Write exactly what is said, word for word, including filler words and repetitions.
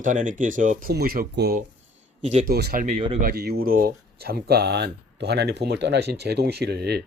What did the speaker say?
하나님께서 품으셨고 이제 또 삶의 여러 가지 이유로 잠깐 또 하나님 품을 떠나신 제동 씨를.